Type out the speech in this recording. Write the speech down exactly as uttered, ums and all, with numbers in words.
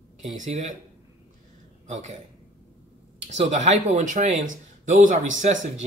Can you see that? Okay. So the hypo and trans, those are recessive genes.